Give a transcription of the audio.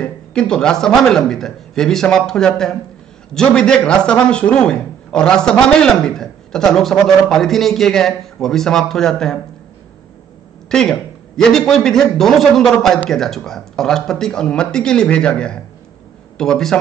किंतु राज्यसभा में लंबित है, वे भी समाप्त हो जाते हैं। जो विधेयक राज्यसभा में शुरू हुए हैं और राज्यसभा में ही लंबित है तथा लोकसभा द्वारा पारित ही नहीं किए गए हैं, वह भी समाप्त हो जाते हैं। ठीक है, यदि कोई विधेयक दोनों सदनों द्वारा पारित किया जा चुका है और राष्ट्रपति की अनुमति के लिए भेजा गया है तो वह भी